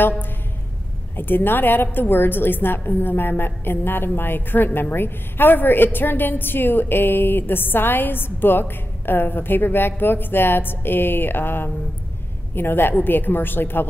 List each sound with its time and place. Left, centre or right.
1.1 s a woman's voice: left